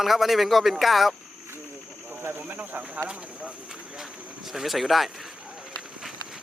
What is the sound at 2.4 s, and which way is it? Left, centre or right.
Speech, right.